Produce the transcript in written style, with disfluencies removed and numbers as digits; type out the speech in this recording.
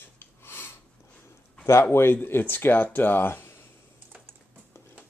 That way it's got